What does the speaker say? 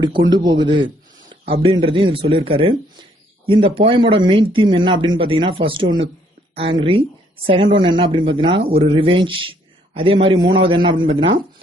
கொண்டு போகுது அப்படின்றதையும் இதில் சொல்லியிருக்காரு. இந்த போயமோட மெயின் தீம் என்ன அப்படின்னு பார்த்தீங்கன்னா, ஃபர்ஸ்ட் ஒன்று ஆங்க்ரி, செகண்ட் ஒன்று என்ன அப்படின்னு பார்த்தீங்கன்னா ஒரு ரிவெஞ்ச், அதே மாதிரி மூணாவது என்ன அப்படின்னு பார்த்தீங்கன்னா